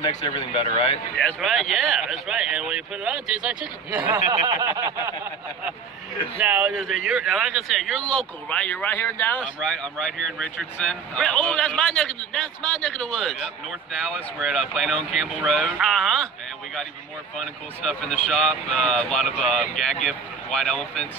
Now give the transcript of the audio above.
Makes everything better, right? That's right, yeah, that's right. And when you put it on, it tastes like chicken. Now, like I said, you're local, right? You're right here in Dallas? I'm right here in Richardson. Oh, that's my neck of the woods. Yep, North Dallas. We're at Plano and Campbell Road. Uh-huh. And we got even more fun and cool stuff in the shop. A lot of gag gift white elephants.